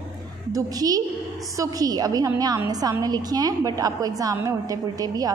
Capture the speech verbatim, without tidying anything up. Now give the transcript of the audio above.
दुखी, सुखी। अभी हमने आमने सामने लिखे हैं, बट आपको एग्जाम में उल्टे पुल्टे भी आ।